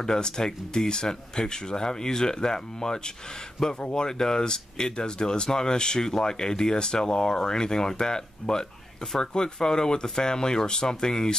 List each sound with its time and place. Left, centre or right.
0.0 s speech: left